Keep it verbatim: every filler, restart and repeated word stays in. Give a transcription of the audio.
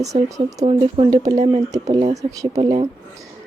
ಸ್ವಲ್ಪ ಸ್ವಲ್ಪ ತೊಗೊಂಡು ಪುಂಡಿ ಪಲ್ಯ, ಮೆಂತ್ಯ ಪಲ್ಯ, ಸಬ್ಸಿ ಪಲ್ಯ.